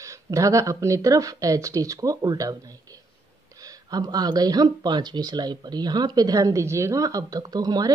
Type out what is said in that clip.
धागा अपनी तरफ, एज स्टिच को उल्टा बनाएंगे। अब आ गए हम पांचवी सिलाई पर। यहाँ पे ध्यान दीजिएगा, अब तक तो हमारे